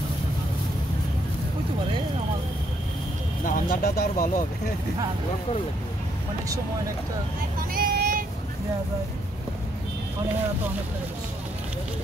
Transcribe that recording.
হইতে পারে আমার। না, আপনারটা তো আর ভালো হবে। অনেক সময় অনেকটা দেওয়া যায়, অনেক তো অনেকটা।